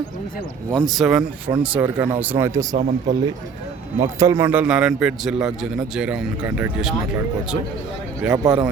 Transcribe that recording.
17. Funds ఎవరికైనా అవసరం అయితే సామన్పల్లి, మక్తల్ మండల్, నారాయణపేట జిల్లాకు చెందిన జయరామ్ని కాంటాక్ట్ చేసి మాట్లాడుకోవచ్చు. వ్యాపారం.